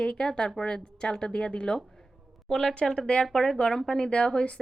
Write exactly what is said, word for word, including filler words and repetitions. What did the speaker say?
তারপরে চালটা দিয়ে দিল। পোলার চালটা দেওয়ার পরে গরম পানি দেওয়া হয়েছে।